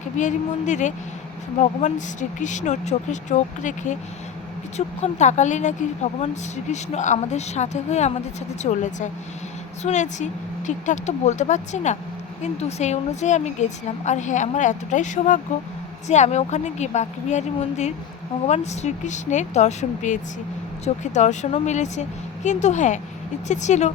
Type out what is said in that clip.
বিহারী মন্দিরে ভগবান শ্রীকৃষ্ণর চোখে চোখ রেখে কিছুক্ষণ তাকালেই নাকি ভগবান শ্রীকৃষ্ণ আমাদের সাথে হয়ে আমাদের সাথে চলে যায়। শুনেছি, ঠিকঠাক তো বলতে পারছি না, কিন্তু সেই অনুযায়ী আমি গেছিলাম। আর হ্যাঁ, আমার এতটাই সৌভাগ্য যে আমি ওখানে গিয়ে বাঁকেবিহারী মন্দির ভগবান শ্রীকৃষ্ণের দর্শন পেয়েছি, চোখে দর্শনও মিলেছে। কিন্তু হ্যাঁ, ইচ্ছে ছিল।